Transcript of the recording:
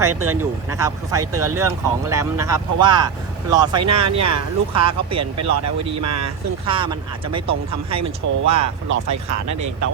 ไฟเตือนอยู่นะครับ คือไฟเตือนเรื่องของ lamp นะครับ เพราะว่าหลอดไฟหน้าเนี่ยลูกค้าเขาเปลี่ยนเป็นหลอด LED มา ซึ่งค่ามันอาจจะไม่ตรงทำให้มันโชว์ว่าหลอดไฟขาดนั่นเองแต่